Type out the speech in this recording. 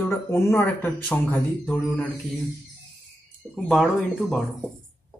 আমরা অন্য আরেকটা সংখ্যা দিই, ধরুন আর কি 12 ইন্টু 12।